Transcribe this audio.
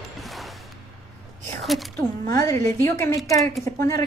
Hijo de tu madre, les digo que me caga, que se pone a